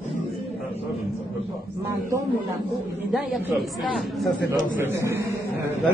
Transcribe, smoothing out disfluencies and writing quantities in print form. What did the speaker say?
Menton, Monaco, dedans, il n'y a que des stars. Ça, c'est bon.